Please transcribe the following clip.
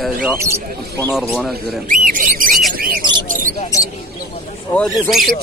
حاجة خونا رضوان الجريم. وهادي.